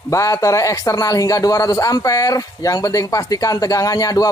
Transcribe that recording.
Baterai eksternal hingga 200 ampere. Yang penting pastikan tegangannya